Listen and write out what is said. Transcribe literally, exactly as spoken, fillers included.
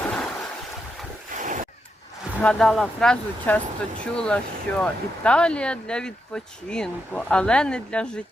Згадала фразу, часто чула, що Італія для відпочинку, але не для життя.